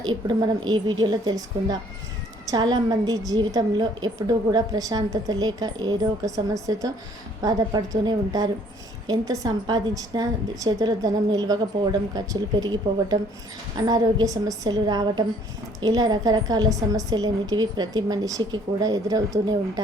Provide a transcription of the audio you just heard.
ఇప్పుడు మనం ఈ వీడియోలో తెలుసుకుందాం. చాలామంది జీవితంలో ఎప్పుడూ కూడా ప్రశాంతత లేక ఏదో ఒక సమస్యతో బాధపడుతూనే ఉంటారు. ఎంత సంపాదించినా చేతిలో ధనం నిలవకపోవడం, ఖర్చులు పెరిగిపోవటం, అనారోగ్య సమస్యలు రావటం, ఇలా రకరకాల సమస్యలు అనేటివి ప్రతి మనిషికి కూడా ఎదురవుతూనే ఉంటాయి.